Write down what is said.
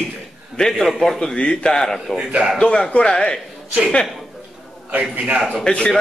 Dentro il porto di Taranto, dove ancora è. Sì, ha inquinato. E ci